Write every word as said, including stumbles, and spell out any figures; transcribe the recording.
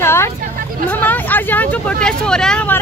हम आज यहाँ जो प्रोटेस्ट हो रहा है हमारा।